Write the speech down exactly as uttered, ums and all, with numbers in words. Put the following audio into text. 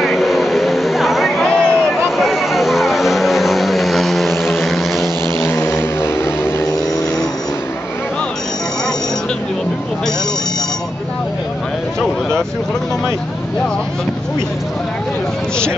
Zo, dat viel gelukkig nog mee. Oei. Shit.